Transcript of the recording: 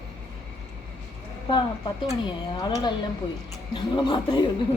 ഇപ്പം 10 മണിയായി, ആളുകളെല്ലാം പോയി, ഞങ്ങൾ മാത്രമേ ഉള്ളൂ.